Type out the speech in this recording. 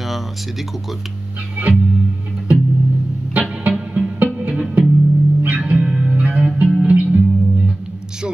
C'est des cocottes. Sur